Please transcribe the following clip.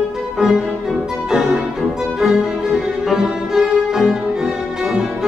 (no speech)